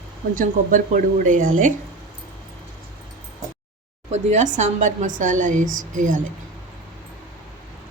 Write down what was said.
కొంచెం కొబ్బరి పొడి కూడా వేయాలి. కొద్దిగా సాంబార్ మసాలా వేయాలి.